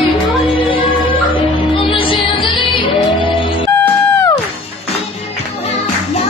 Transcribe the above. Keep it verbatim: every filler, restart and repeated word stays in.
On the chandelier.